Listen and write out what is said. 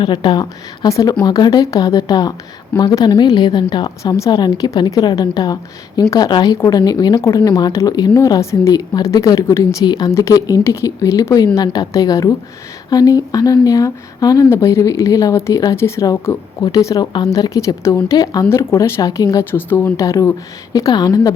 అట. అసలు మగాడే కాదట, మగతనమే లేదంట, సంసారానికి పనికిరాడంట. ఇంకా రాయకూడని వినకూడని మాటలు ఎన్నో రాసింది మరిది గారి గురించి. అందుకే ఇంటికి వెళ్ళిపోయిందంట అత్తయ్య గారు అని అనన్య, ఆనంద భైరవి, లీలావతి, రాజేశ్వరరావుకు కోటేశ్వరరావు అందరికీ చెప్తూ ఉంటే అందరూ కూడా షాకింగ్గా చూస్తూ ఉంటారు. ఇక ఆనంద.